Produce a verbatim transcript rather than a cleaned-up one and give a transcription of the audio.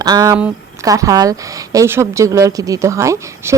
আম, কাঁঠাল এই সব যেগুলো আর কি দিতে হয়।